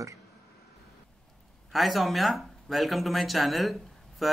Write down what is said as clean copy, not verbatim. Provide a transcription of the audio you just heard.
Hi Soumya, welcome to my channel.